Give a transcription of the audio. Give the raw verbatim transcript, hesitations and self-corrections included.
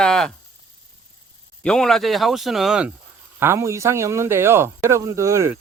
자, 영월아재의 하우스는 아무 이상이 없는데요. 여러분들.